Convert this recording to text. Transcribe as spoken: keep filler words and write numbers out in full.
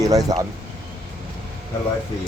ร้อยสาม ถ้าร้อยสี่